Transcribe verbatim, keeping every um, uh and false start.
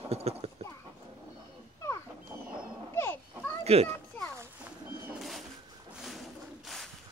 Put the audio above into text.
Yeah. Good. Good.